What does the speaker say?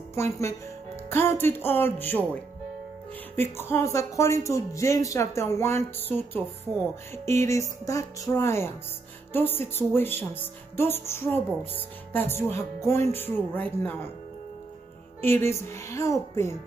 Disappointment, count it all joy. Because according to James chapter 1, 2 to 4, it is that trials, those situations, those troubles that you are going through right now, it is helping.